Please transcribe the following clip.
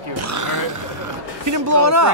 You. All right. He didn't blow it up.